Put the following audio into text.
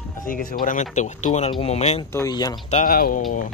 Así que seguramente o estuvo en algún momento y ya no está, o